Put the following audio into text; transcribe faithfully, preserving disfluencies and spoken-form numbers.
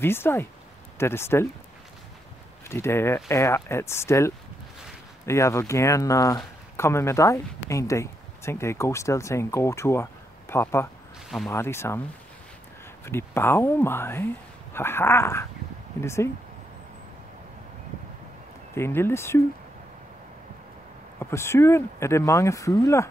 Vise dig dette sted. Fordi det er et sted, jeg vil gerne komme med dig en dag. Tænk, det er et godt sted til en god tur, Papa og Marty sammen. Fordi bag mig, haha, kan du se? Det er en lille sø. Og på søen er der mange fugle.